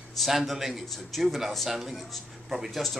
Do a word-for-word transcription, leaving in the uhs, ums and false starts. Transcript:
Sanderling, it's a juvenile sanderling, it's probably just